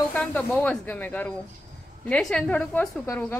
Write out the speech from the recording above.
કામ તો બહુ જ ગમે કરવું, લેસન થોડુંક ઓછું કરવું ગમે.